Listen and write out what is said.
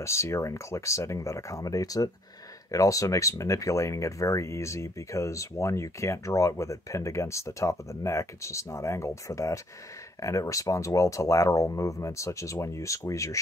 A sear and click setting that accommodates it. It also makes manipulating it very easy because, one, you can't draw it with it pinned against the top of the neck, it's just not angled for that, and it responds well to lateral movement, such as when you squeeze your